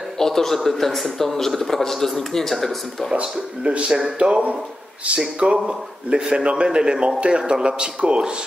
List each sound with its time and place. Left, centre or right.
0.2 s a sound: centre
0.7 s a man's voice: centre
3.2 s a man's voice: right
5.7 s a man's voice: right